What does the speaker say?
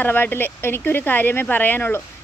തറവാട്ടിൽ എനിക്കൊരു കാര്യമേ പറയാനുള്ളൂ.